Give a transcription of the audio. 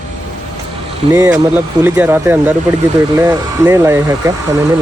ને મતલબ ભૂલી ગયા, રાતે અંધારું પડી ગયું હતું એટલે નહીં લાવી શક્યા અને નહીં.